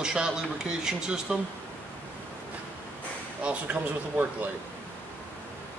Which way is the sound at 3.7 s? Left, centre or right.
Right.